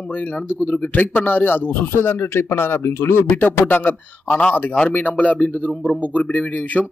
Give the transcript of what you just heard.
முறையில் நடந்துக்குவதற்கு ட்ரை பண்ணாரு, அதுவும் சுவிட்சர்லாந்து ட்ரை பண்ணாரு அப்படின்னு சொல்லி ஒரு பிட்டை போட்டாங்க. ஆனால் அதை யாருமே நம்பல அப்படின்றது ரொம்ப ரொம்ப குறிப்பிட வேண்டிய விஷயம்.